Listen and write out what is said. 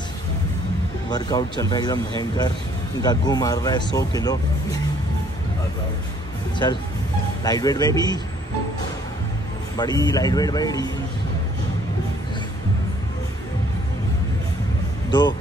Workout चल रहा है एकदम भयंकर, गग्गू मार रहा है 100 किलो। चल light weight baby, बड़ी light weight baby. दो।